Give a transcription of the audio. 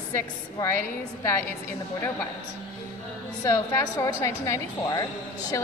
Six varieties that is in the Bordeaux blend. So fast forward to 1994, Chile.